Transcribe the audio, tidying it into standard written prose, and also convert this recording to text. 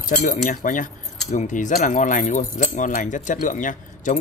Chất lượng nha các bác nhá. Dùng thì rất là ngon lành luôn, rất ngon lành, rất chất lượng nhá. Chống.